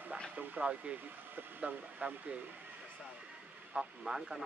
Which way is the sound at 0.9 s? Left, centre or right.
Right.